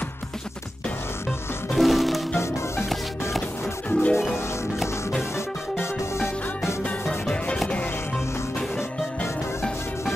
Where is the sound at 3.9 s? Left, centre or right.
Centre.